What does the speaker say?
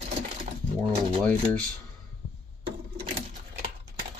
More old lighters.